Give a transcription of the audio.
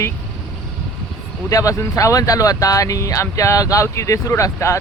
उद्यापासून श्रावण चालू होता आणि आमच्या गावची देसरूड असतात.